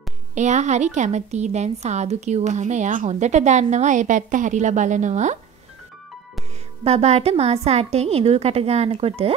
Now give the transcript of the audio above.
එයා හරි කැමතියි දැන් සාදු කිව්වහම එයා හොඳට දන්නවා ඒ පැත්ත හැරිලා බලනවා. බබාට මාස 8න් ඉඳුල් කට ගානකොට.